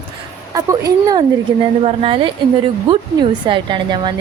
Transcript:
അപ്പോൾ ഇന്ന് വന്നിരിക്കുന്നതെന്ന് പറഞ്ഞാൽ ഇന്നൊരു ഗുഡ് ന്യൂസ് ആയിട്ടാണ് ഞാൻ.